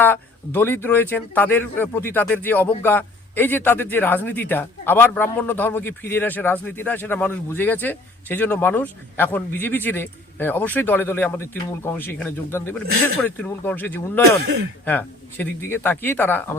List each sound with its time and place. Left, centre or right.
0.0 s speech: centre
14.4 s speech: right
14.8 s speech: centre